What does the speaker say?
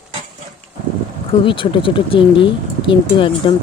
খুবই ছোট ছোট চিংড়ি, কিন্তু একদম।